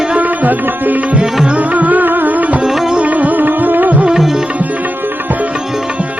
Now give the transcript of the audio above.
भक्ति करां।